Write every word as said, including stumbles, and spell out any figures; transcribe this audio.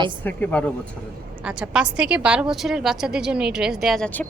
পাঁচ থেকে বারো বছরের। আচ্ছা, পাঁচ থেকে বারো বছরের বাচ্চাদের জন্য এই ড্রেস দেওয়া যাচ্ছে।